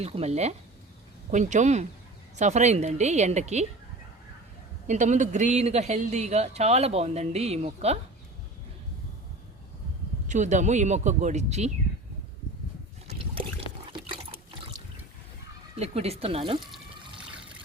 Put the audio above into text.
మల్లె కొంచెం సఫర్ అయిందండి ఎండకి. ఇంతకుముందు గ్రీన్గా హెల్దీగా చాలా బాగుందండి ఈ మొక్క. చూద్దాము ఈ మొక్క గోడిచ్చి లిక్విడ్ ఇస్తున్నాను.